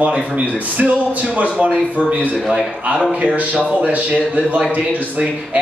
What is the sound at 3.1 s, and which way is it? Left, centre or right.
Speech, right.